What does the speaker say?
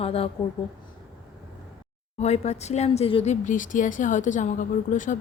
খাওয়া দাওয়া করবো। ভয় পাচ্ছিলাম যে যদি বৃষ্টি আসে হয়তো জামা কাপড়গুলো সব।